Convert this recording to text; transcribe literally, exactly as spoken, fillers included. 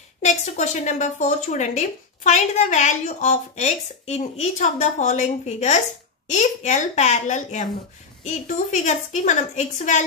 Next question number four చూడండి. Find the value of x in each of the following figures if L parallel M. ఈ two ఫిగర్స్కి మనం X value.